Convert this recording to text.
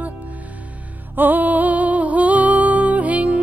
Ó thabharfainn.